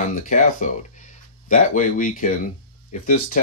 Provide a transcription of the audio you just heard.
On the cathode. That way we can, if this